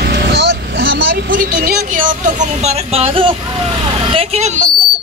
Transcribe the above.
और हमारी पूरी दुनिया की औरतों को मुबारकबाद हो। देखिए।